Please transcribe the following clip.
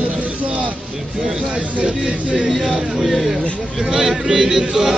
Небесах, нехай святиться ім'я Твоє, нехай прийде.